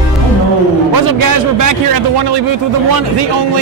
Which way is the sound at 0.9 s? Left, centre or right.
Right.